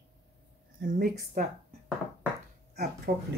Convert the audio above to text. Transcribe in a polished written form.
And mix that up properly.